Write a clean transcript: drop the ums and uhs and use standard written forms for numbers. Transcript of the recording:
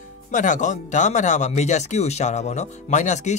မှတ်ထားကောင်းဒါမှတ်ထားပါ major scale ကိုရှာတာပေါ့နော်။ Minor scale။